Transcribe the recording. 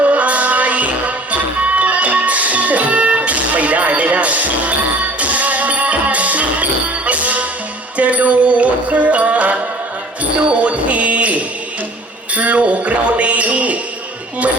ไม่ได้ไม่ได้ จะดูท่า ดูที ลูกเรานี้ มัน